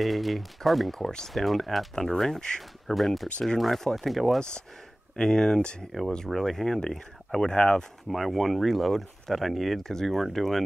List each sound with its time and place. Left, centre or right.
0.0 s speech: centre
2.9 s speech: centre
5.1 s speech: centre
5.6 s speech: left
5.9 s speech: centre
8.1 s speech: centre